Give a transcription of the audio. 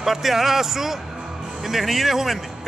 Πάρ' την ανάσα σου, την τεχνική έχουμε την.